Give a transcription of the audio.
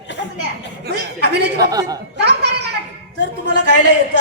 कसल्या? म्हणजे अभिनयाच्या बाबतीत. काम करा म्हणा की. जर तुम्हाला गायला येतं.